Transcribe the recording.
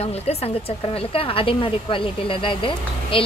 உங்களுக்கு சங்கு சக்கரம் விளக்கு அதே மாதிரி குவாலிட்டியில் தான் இது.